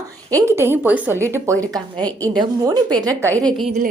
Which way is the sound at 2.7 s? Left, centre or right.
Right.